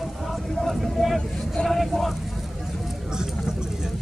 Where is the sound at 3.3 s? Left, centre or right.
Centre.